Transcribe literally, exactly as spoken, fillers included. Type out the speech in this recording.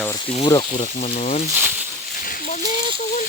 वरती उरक उरक म्हणून. मम्मी, तू.